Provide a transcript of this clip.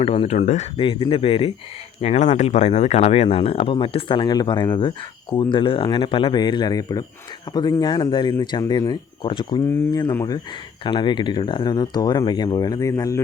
വന്നിട്ടുണ്ട്. ഇതിന്റെ പേര് ഞങ്ങളുടെ നാട്ടിൽ പറയുന്നത് കണവ എന്നാണ്. അപ്പോൾ മറ്റ് സ്ഥലങ്ങളിൽ പറയുന്നത് കൂന്തൾ, അങ്ങനെ പല പേരിൽ അറിയപ്പെടും. അപ്പോൾ ഇത് ഞാൻ എന്തായാലും ഇന്ന് ചന്തയിൽ നിന്ന് കുറച്ച് കുഞ്ഞ് നമുക്ക് കണവയെ കിട്ടിയിട്ടുണ്ട്. അതിനൊന്ന് തോരൻ വയ്ക്കാൻ പോവുകയാണ്. ഇത് നല്ലൊരു.